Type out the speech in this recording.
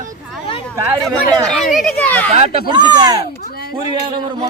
காரி வெள்ளை. இந்த பாட்டை புடிச்சுக்க. பூரி வேகம் ஒரு.